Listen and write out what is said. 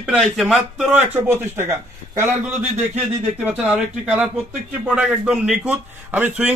প্রাইসে মাত্র 125 টাকা। কালার গুলো যদি দেখিয়ে দিই, দেখতে পাচ্ছেন আরো একটি কালার। প্রত্যেকটি প্রোডাক্ট একদম নিখুঁত। আমি সুইং।